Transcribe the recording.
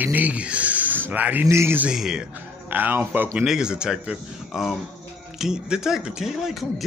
Niggas. A lot of you niggas in here. I don't fuck with niggas, detective. Detective, can you like come get